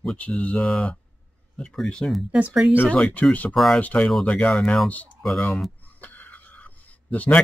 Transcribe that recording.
Which is that's pretty soon. That's pretty soon. It was like two surprise titles that got announced, but this next